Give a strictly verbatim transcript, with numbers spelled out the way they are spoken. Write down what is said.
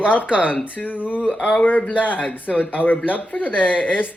Welcome to our vlog. So our vlog for today is